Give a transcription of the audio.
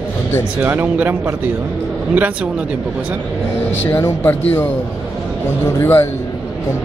Contento. Se ganó un gran partido, ¿eh? Un gran segundo tiempo, ¿puede ser? Se ganó un partido contra un rival.